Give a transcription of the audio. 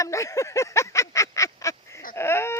นะ เอ